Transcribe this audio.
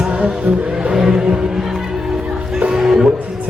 ามตัวเอง ว่าที่